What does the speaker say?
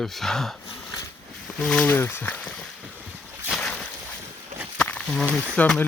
Провалився. Воно місцями.